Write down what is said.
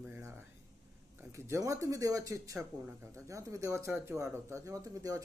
मिळणार आहे. कारण की जेव्हा तुम्ही देवाची इच्छा पूर्ण करता, जेव्हा तुम्ही देवाचं राज्य वाढवता, जेव्हा तुम्ही देवाच्या